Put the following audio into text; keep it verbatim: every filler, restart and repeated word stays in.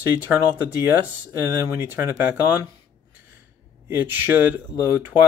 So you turn off the D S, and then when you turn it back on, it should load Twilight.